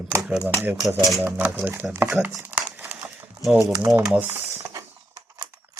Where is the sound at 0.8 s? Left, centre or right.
Right.